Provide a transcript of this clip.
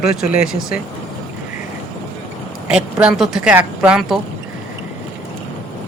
চলে এসেছে। এক প্রান্ত থেকে এক প্রান্ত।